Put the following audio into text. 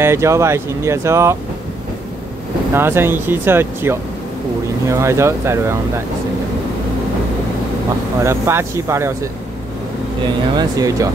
900型列车哦，然后剩17侧950天快车在洛阳站使用。好，我的87864，4点2分19。